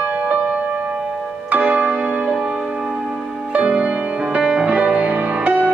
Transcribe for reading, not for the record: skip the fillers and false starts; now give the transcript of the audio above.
(no speech)